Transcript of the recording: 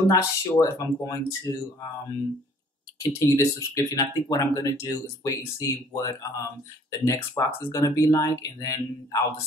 I'm not sure if I'm going to continue this subscription. I think what I'm going to do is wait and see what the next box is going to be like, and then I'll